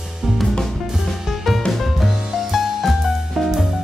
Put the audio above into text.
(no speech)